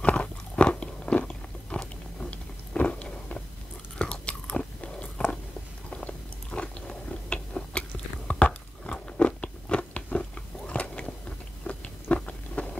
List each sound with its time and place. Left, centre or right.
0.0 s biting: centre